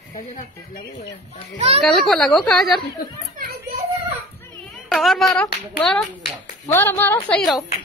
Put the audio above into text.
कल को लगो काजर। और मारो मारो मारो मारो, सही रहो।